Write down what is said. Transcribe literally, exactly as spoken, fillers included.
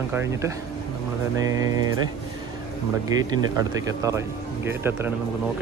കഴിഞ്ഞിട്ട് നമ്മൾ നേരെ നമ്മുടെ ഗേറ്റിന്റെ അടുത്തേക്ക് എത്താറായി. ഗേറ്റ് എത്രയാണെന്ന് നമുക്ക് നോക്കി.